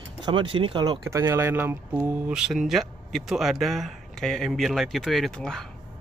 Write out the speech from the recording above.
Sama di sini kalau kita nyalain lampu senja itu ada kayak ambient light gitu ya di tengah.